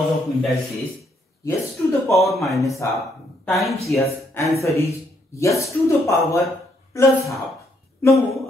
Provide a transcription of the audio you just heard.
Of indices, s to the power minus half times s, answer is s to the power plus half. Now